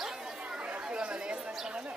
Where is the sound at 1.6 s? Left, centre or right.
Right.